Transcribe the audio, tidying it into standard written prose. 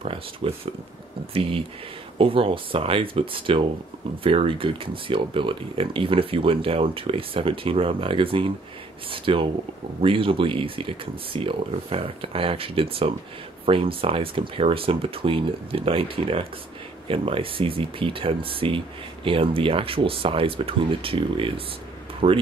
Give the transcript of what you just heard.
Impressed with the overall size, but still very good concealability. And even if you went down to a 17 round magazine, still reasonably easy to conceal. And in fact, I actually did some frame size comparison between the 19X and my CZ P10C, and the actual size between the two is pretty